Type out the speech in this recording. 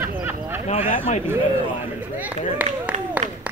Now that might be better liners right there.